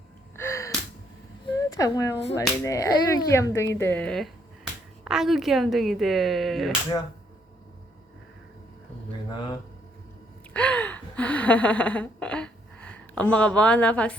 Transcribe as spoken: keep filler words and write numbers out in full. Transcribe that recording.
정말 못 말리네. 아이고 귀염둥이들. 아이고 귀염둥이들. 여보세요? 동생아. 엄마가 뭐 하나 봤어?